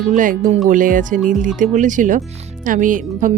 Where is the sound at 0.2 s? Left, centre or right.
Right.